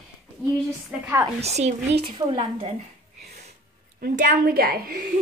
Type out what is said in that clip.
You just look out and you see beautiful London. And down we go.